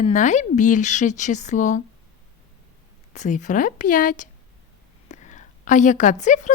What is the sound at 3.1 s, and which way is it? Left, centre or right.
A woman's voice, centre.